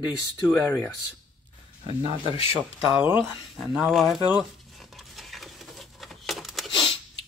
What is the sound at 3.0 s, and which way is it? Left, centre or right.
Speech, centre.